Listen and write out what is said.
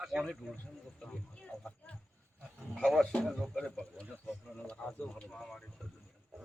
કોને ઢોળશે તો કરી હવા સીધો કરે ભગવાનને.